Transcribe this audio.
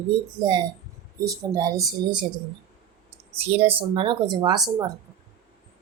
வீட்டில் யூஸ் பண்ணுற அரிசிலையும் சேர்த்துக்கணும். சீரக சம்பானா கொஞ்சம் வாசமாக இருக்கும்.